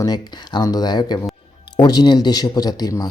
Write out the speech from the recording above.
অনেক আনন্দদায়ক এবং অরিজিনাল দেশীয় প্রজাতির মাছ।